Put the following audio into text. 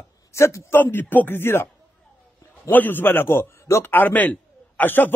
Cette forme d'hypocrisie-là, moi je ne suis pas d'accord. Donc Armel, à chaque fois